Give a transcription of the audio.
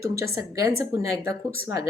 तुमच्या सगळ्यांचं पुन्हा एकदा खूप स्वागत.